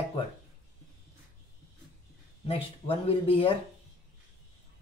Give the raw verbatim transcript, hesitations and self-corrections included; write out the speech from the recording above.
Backward. Next one will be here.